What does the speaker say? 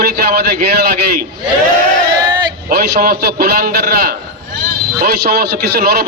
আমাদের ঘৃণা লাগেই। ওই সমস্ত কুলাঙ্গাররা, ওই সমস্ত কিছু নর।